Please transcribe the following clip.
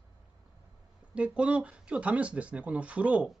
で、この今日試すですね、この Flow。